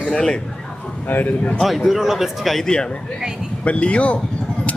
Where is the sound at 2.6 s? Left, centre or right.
Centre.